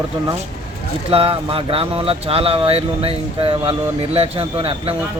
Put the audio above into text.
కోరుతున్నాం. ఇట్లా మా గ్రామంలో చాలా వైర్లు ఉన్నాయి. ఇంకా వాళ్ళు నిర్లక్ష్యంతో అట్లే ఉంచుతూ.